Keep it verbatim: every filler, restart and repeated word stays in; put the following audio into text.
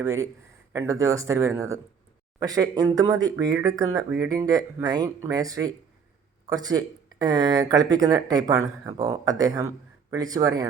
പേര് രണ്ട് ഉദ്യോഗസ്ഥർ വരുന്നത്. പക്ഷേ ഇന്ദുമതി വീടെടുക്കുന്ന വീടിന്റെ മെയിൻ മേസ്ത്രി കുറച്ച് കളിപ്പിക്കുന്ന ടൈപ്പാണ്. അപ്പോൾ അദ്ദേഹം വിളിച്ച് പറയാണ്.